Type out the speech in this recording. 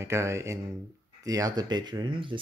I go in the other bedroom.